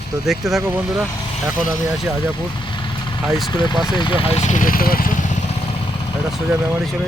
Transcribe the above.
তো দেখতে থাকো বন্ধুরা, এখন আমি আছি আজাপুর হাই স্কুলের পাশে। এই যে হাই স্কুল দেখতে পাচ্ছ, এটা সোজা মেমারি চলে।